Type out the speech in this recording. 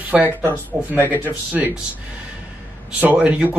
Factors of negative 6. So, and you could